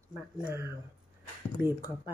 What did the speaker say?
มะนาว บีบเข้าไป